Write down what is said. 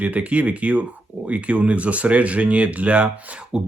Літаків, які у них зосереджені для